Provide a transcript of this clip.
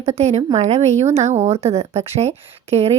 അപ്പത്തേനും മഴ പെയ്യുമെന്നാണ് ഓർത്തത്. പക്ഷേ കയറി.